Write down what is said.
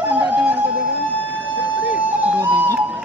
रो देगी।